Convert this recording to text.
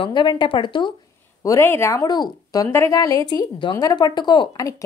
దొంగ వెంట పడుతూ, ఒరేయ్ రాముడు, తొందరగా లేచి దొంగను పట్టుకో అని.